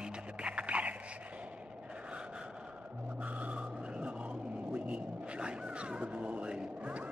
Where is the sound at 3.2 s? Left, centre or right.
Right.